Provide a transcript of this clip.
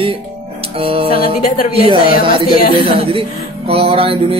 Sangat tidak terbiasa ya pasti iya, sangat tidak ya. terbiasa. Jadi kalau orang Indonesia